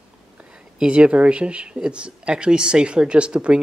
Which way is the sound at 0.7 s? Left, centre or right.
Right.